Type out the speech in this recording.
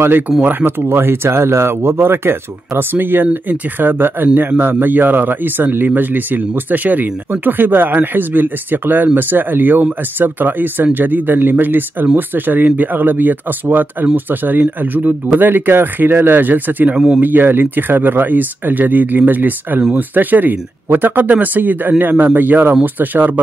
عليكم ورحمة الله تعالى وبركاته. رسميا انتخاب النعمة ميارة رئيسا لمجلس المستشارين. انتخب عن حزب الاستقلال مساء اليوم السبت رئيسا جديدا لمجلس المستشارين بأغلبية أصوات المستشارين الجدد، وذلك خلال جلسة عمومية لانتخاب الرئيس الجديد لمجلس المستشارين. وتقدم السيد النعمة ميارة مستشار.